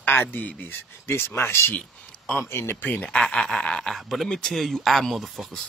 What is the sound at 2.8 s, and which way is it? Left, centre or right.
Speech, left.